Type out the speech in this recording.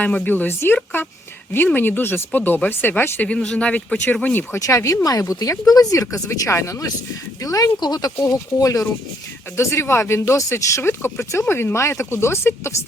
Білозірка. Він мені дуже сподобався. Бачите, він вже навіть почервонів. Хоча він має бути як білозірка, звичайно, ну ось біленького такого кольору. Дозрівав він досить швидко, при цьому він має таку досить товсту.